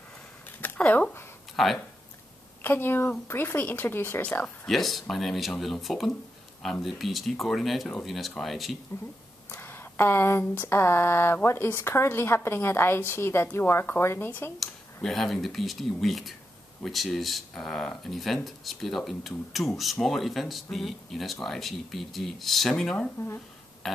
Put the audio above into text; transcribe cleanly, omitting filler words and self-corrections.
Hello. Hi. Can you briefly introduce yourself? Yes, my name is Jan-Willem Foppen. I'm the PhD coordinator of UNESCO IHE. And what is currently happening at IHE that you are coordinating? We are having the PhD Week, which is an event split up into two smaller events, the UNESCO IHE PhD Seminar.